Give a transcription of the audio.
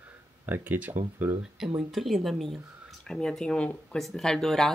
A Kate comprou. É muito linda a minha. A minha tem um com esse detalhe dourado.